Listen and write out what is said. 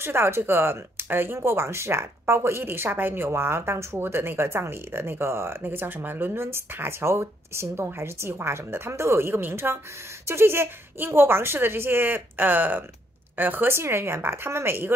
知道这个英国王室啊，包括伊丽莎白女王当初的那个葬礼的那个叫什么伦敦塔桥行动还是计划什么的，他们都有一个名称。就这些英国王室的这些核心人员吧，他们每一个。